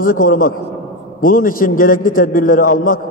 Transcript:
Korumak, bunun için gerekli tedbirleri almak.